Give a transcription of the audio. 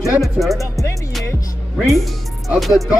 Progenitor. The lineage. Read. Of the